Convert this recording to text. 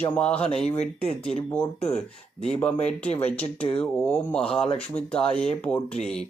கொஞ்சமாக நெய் விட்டு திரி போட்டு தீபமேற்றி வச்சுட்டு ஓம் மகாலட்சுமி தாயே போற்றி.